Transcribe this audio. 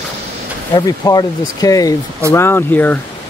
Every part of this cave around here.